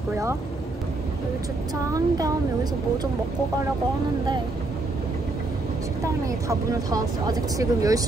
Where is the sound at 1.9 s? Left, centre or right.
Centre.